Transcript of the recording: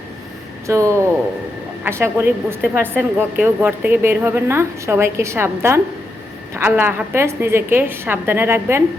তো আশা করি বুঝতে পারছেন, কেউ ঘর থেকে বের হবেন না, সবাইকে সাবধান। আল্লাহ হাফেজ, নিজেকে সাবধানে রাখবেন।